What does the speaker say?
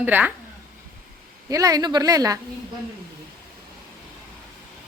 ಅಂದ್ರಾ? ಇಲ್ಲ, ಇನ್ನೂ ಬರಲೇ ಇಲ್ಲ.